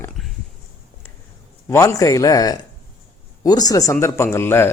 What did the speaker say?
வாழ்க்கையில் ஒரு சில சந்தர்ப்பங்களில்.